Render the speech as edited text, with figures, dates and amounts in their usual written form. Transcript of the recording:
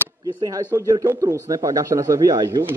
Porque R$ 100 foi o dinheiro que eu trouxe, né? Pra gastar nessa viagem, viu?